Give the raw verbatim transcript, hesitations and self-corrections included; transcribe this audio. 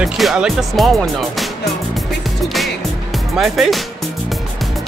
They're cute. I like the small one though. No, your face is too big. My face?